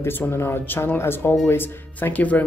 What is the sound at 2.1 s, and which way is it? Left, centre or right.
Speech, left.